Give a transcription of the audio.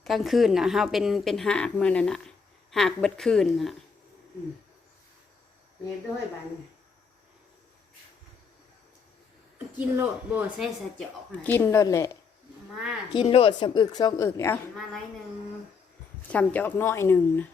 กลางคืนน่ะเฮาเป็นหากมื้อนั้นน่ะ หากเบิดคืนน่ะ เงียบด้วยบาดนี้ กินโลดบ่ใส่สะจอกนะ กินโลดแหละ มา กินโลดสำอึกสองอึกนี่ เอ้า มาหน่อยหนึ่ง ส่ำจอกน้อยหนึ่งนะ